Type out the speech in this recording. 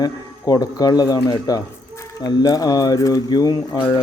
കൊടുക്കാനുള്ളതാണ് കേട്ടോ. നല്ല ആരോഗ്യവും.